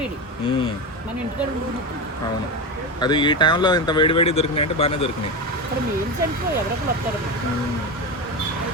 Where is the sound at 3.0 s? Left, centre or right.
Centre.